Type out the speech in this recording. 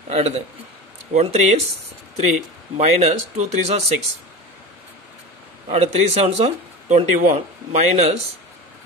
அடுத்து 1 3 is 3 minus 2 3 are 6. அடுத்து 3 7 are 21 minus.